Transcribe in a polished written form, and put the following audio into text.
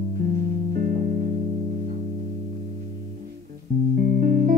(no speech)